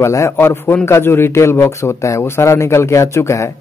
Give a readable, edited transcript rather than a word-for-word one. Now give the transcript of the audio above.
वाला है। और फोन का जो रिटेल बॉक्स होता है वो सारा निकल के आ चुका है।